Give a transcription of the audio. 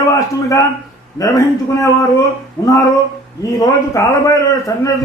అష్టమిగా నిర్వహించుకునేవారు ఉన్నారు. ఈ రోజు కాలభైరవుడి సన్నిధి.